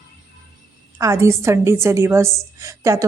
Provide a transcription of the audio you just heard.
आधीच थंडीचे दिवस, त्यातून.